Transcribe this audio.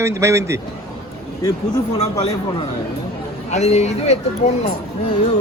மைவந்தி. ஏ, புது போனா பழைய போனா? அது இது எடுத்து போடணும்.